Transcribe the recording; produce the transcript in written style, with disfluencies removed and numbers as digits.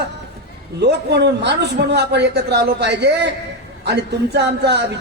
लोक म्हणून, माणूस म्हणून आपण एकत्र आलो पाहिजे आणि तुमचा आमचा.